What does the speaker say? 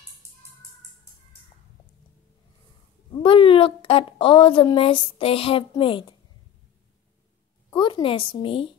But look at all the mess they have made. Goodness me!